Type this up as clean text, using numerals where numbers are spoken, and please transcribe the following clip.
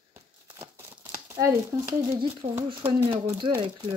Allez, conseil des guides pour vous, choix numéro 2 avec le